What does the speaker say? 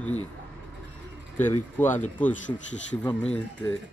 Per i quali poi successivamente.